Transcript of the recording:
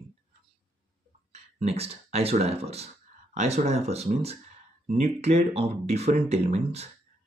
Next, isodiaphers. Isodiaphers means nuclide of different elements.